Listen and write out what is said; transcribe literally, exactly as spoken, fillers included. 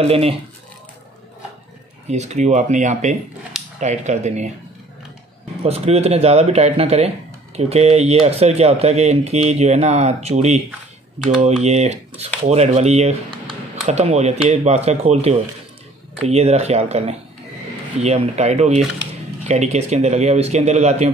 लेने ये स्क्रू आपने यहाँ पे टाइट कर देनी है। और स्क्रू इतने ज़्यादा भी टाइट ना करें, क्योंकि ये अक्सर क्या होता है कि इनकी जो है ना चूड़ी जो ये फोर हेड वाली ये ख़त्म हो जाती है बास्केट खोलते हुए, तो ये ज़रा ख्याल कर लें। ये हमने टाइट हो गई है, कैडी केस के अंदर लगे। अब इसके अंदर लगाते हैं।